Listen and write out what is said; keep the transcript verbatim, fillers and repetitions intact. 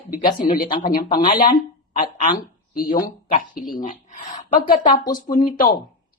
Bigkasin ulit ang kanyang pangalan at ang iyong kahilingan. Pagkatapos po nito,